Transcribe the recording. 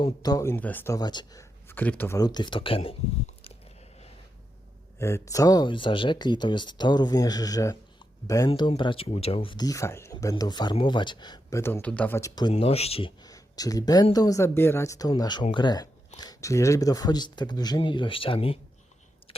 To inwestować w kryptowaluty, w tokeny. Co zarzekli, to jest to również, że będą brać udział w DeFi, będą farmować, będą dodawać płynności, czyli będą zabierać tą naszą grę. Czyli jeżeli będą wchodzić tak dużymi ilościami.